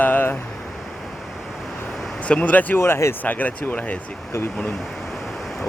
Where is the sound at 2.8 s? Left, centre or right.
Left.